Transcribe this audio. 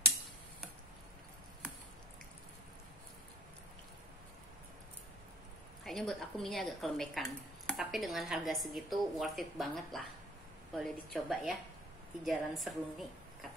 Kayaknya buat aku mie-nya agak kelembekan, tapi dengan harga segitu worth it banget lah. Boleh dicoba ya di Jalan Seruni.